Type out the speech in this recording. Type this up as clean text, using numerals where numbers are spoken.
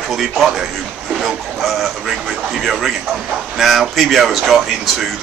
Called Yves Porlier, who built a rig with PBO rigging. Now, PBO has got into